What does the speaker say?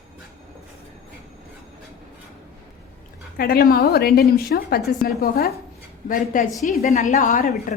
கடலை மாவை ஒரு 2 நிமிஷம் பச்சை ஸ்மெல் போக வறுத்தாச்சு. இதை நல்லா ஆற விட்டுருங்க.